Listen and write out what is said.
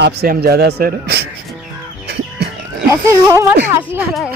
आपसे हम ज़्यादा सर। ऐसे रो मत, हंसी आ रहा है।